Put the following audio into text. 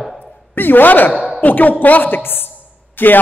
Piora porque o córtex, que é a